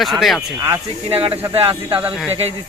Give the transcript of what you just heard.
সাথে আছেন? আছি, কেনাকাটার সাথে আছি, তাদের আমি প্যাকেজ দিচ্ছি।